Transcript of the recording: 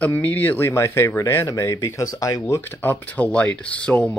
Immediately my favorite anime because I looked up to Light so